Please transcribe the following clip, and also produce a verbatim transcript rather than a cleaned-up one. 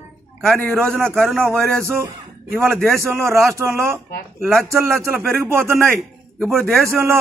కానీ ఈ రోజున కరోనా వైరస్ ఇవాళ దేశంలో రాష్ట్రంలో లక్షలు లక్షలు పెరిగిపోతున్నాయి. ఇప్పుడు దేశంలో.